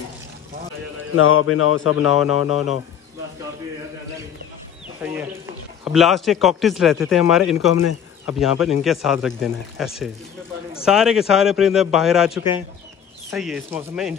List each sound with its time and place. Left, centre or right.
1.1 s speech: left
2.1 s a man's voice: centre
5.0 s a man's voice: centre
7.7 s speech: left
8.6 s a man's voice: centre